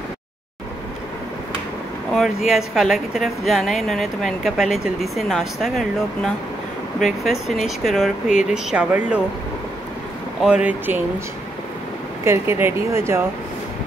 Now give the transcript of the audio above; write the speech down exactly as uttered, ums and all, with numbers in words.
और जी आज खाला की तरफ जाना है इन्होंने, तो मैंने कहा पहले जल्दी से नाश्ता कर लो, अपना ब्रेकफास्ट फिनिश करो और फिर शावर लो और चेंज करके रेडी हो जाओ।